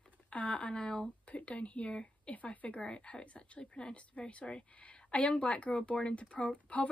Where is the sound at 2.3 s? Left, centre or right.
Left.